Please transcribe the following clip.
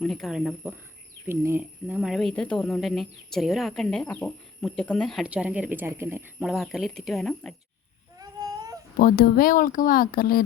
അങ്ങനെയൊക്കെ ആളുണ്ടാവും. അപ്പോൾ പിന്നെ ഇന്ന് മഴ പെയ്ത് തോർന്നുകൊണ്ട് തന്നെ ചെറിയൊരു ആക്കുണ്ട്. അപ്പോൾ മുറ്റക്കൊന്ന് അടിച്ചു വാരാൻ വിചാരിക്കുന്നുണ്ട്. മോളെ വാക്കറിൽ ഇരുത്തിയിട്ട് വേണം അടിച്ചു. പൊതുവേ ഓൾക്ക് വാക്കറിൽ.